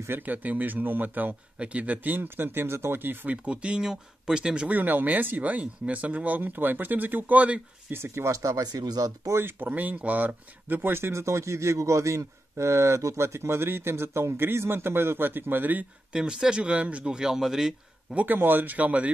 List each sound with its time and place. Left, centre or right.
0.1 s speech: right
2.1 s speech: right
3.4 s speech: centre
4.6 s speech: right
7.9 s speech: right
9.4 s speech: right
9.7 s speech: right
16.1 s speech: centre
18.1 s speech: right